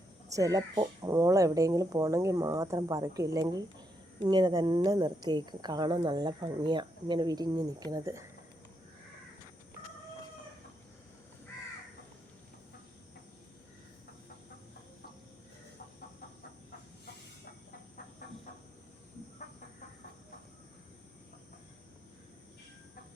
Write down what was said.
ചിലപ്പോൾ മോൾ എവിടെയെങ്കിലും പോകണമെങ്കിൽ മാത്രം പറിക്കും, ഇല്ലെങ്കിൽ ഇങ്ങനെ തന്നെ നിർത്തിയേക്കും. കാണാൻ നല്ല ഭംഗിയാണ് ഇങ്ങനെ വിരിഞ്ഞ് നിൽക്കുന്നത്.